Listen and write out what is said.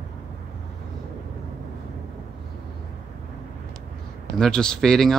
And they're just fading